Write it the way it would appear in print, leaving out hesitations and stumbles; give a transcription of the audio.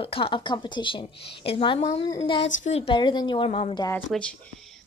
Of competition. Is my mom and dad's food better than your mom and dad's? Which.